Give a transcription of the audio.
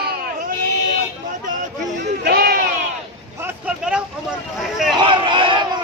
ভারত মাতা কি জয়। ভাস্কর বেরা অমর।